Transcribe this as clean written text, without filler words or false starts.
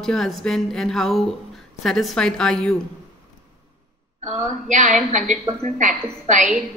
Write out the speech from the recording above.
Your husband and how satisfied are you? Yeah, I am 100% satisfied.